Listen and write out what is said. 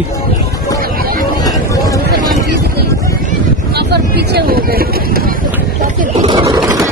मुसलमान जीत गए, काफर पीछे हो गए। काफिर पीछे।